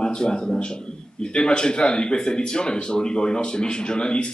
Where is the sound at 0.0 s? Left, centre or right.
Centre.